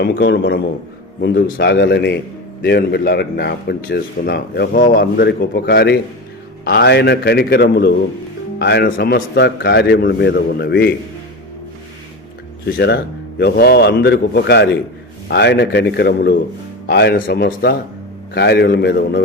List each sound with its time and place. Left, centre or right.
0.0 s a man's voice: left
12.7 s a man's voice: left